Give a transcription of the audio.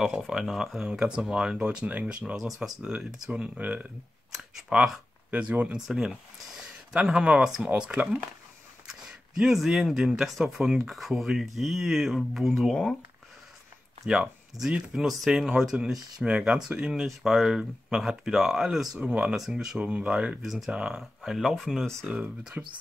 Auch auf einer ganz normalen deutschen, englischen oder sonst was Edition, Sprachversion installieren. Dann haben wir was zum Ausklappen. Wir sehen den Desktop von Coralie Baudouin. Ja, sieht Windows 10 heute nicht mehr ganz so ähnlich, weil man hat wieder alles irgendwo anders hingeschoben, weil wir sind ja ein laufendes Betriebssystem.